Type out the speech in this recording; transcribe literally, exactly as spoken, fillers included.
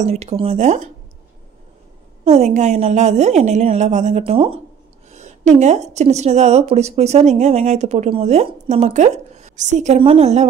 விட்டுக்கோங்க. அதை அது வெங்காயம் நல்லா அது எண்ணெயில் நல்லா வதங்கட்டும். நீங்கள் சின்ன சின்னதாக, அதாவது பொடிசு பொடிசாக நீங்கள் வெங்காயத்தை போடும்போது நமக்கு சீக்கிரமாக நல்லா.